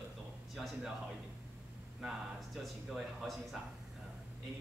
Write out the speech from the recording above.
耳朵，希望现在要好一点。那就请各位好好欣赏。